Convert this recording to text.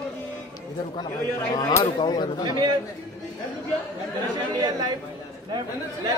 इधर रुका ना। हाँ रुका हूँ।